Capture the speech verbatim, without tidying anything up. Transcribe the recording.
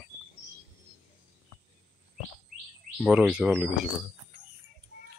বড় হয়েছে ভালো দেশি পাখা।